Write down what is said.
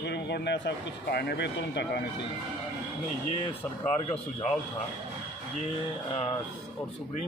Supreme court ने ऐसा कुछ कहा नहीं भाई तुरंत हटाने चाहिए। नहीं, ये सरकार का सुझाव था ये, और सुप्रीम।